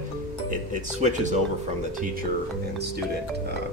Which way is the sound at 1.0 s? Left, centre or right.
Right.